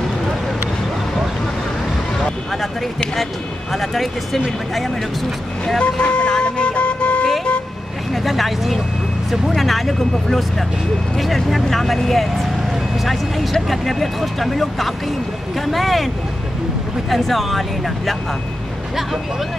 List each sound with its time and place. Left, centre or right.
2.1 s vehicle: centre
3.7 s speech: centre
5.8 s music: left
8.1 s speech: centre
17.1 s speech: centre